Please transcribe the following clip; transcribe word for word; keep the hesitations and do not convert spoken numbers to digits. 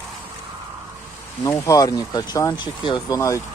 Ну, гарні качанчики, ось до навіть.